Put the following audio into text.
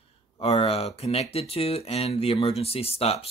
are connected to and the emergency stop.